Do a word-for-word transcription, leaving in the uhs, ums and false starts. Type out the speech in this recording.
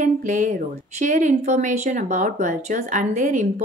Can play a role. Share information about vultures and their importance.